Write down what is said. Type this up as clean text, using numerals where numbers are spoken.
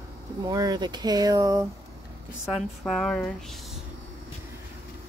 More of the kale, the sunflowers.